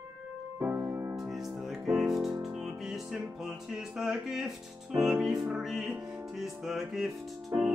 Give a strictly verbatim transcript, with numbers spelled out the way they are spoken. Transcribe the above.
'Tis the gift to be simple, 'tis the gift to be free, 'tis the gift to